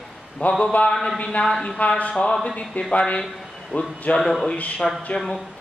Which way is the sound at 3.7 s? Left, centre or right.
Left.